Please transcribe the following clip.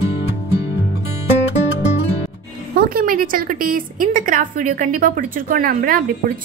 Okay my dear செல்லக்குட்டீஸ், இந்த craft video கண்டிப்பாக பிடிச்சிருக்கோம் நம்புறேன். அப்படி பிடிச்சி